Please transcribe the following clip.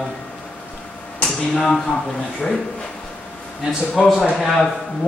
To be noncomplementary. And suppose I have